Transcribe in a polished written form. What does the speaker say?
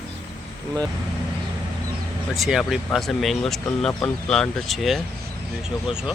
પછી આપણી પાસે મેંગોસ્ટોનના પણ પ્લાન્ટ છે, જોઈ શકો છો.